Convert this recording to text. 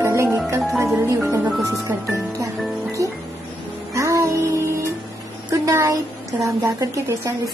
कर लेंगे। कल थोड़ा जल्दी उठने का कोशिश करते हैं क्या? Okay, bye, good night. थोड़ा हम जा करके टेस्ट।